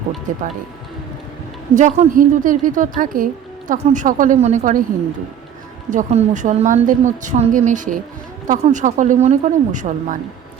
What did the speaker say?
করতে পারে। যখন হিন্দুদের ভিতর থাকে তখন সকলে মনে করে হিন্দু, যখন মুসলমানদের সঙ্গে মেশে তখন সকলে মনে করে মুসলমান।